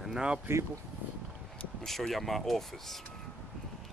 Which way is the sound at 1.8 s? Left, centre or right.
Centre.